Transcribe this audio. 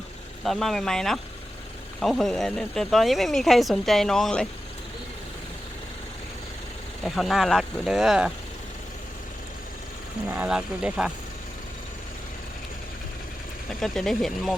ตอนมาใหม่ๆเนาะ เขาเห่อแต่ตอนนี้ไม่มีใครสนใจน้องเลย แต่เขาน่ารักอยู่เด้อ น่ารักอยู่เด้อค่ะ แล้วก็จะได้เห็นโม